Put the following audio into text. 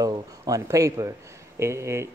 On paper, it